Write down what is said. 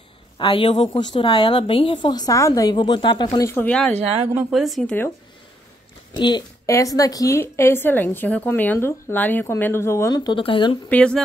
Aí eu vou costurar ela bem reforçada e vou botar pra quando a gente for viajar, alguma coisa assim, entendeu? E essa daqui é excelente, eu recomendo. Lari recomenda, usou o ano todo carregando peso, né?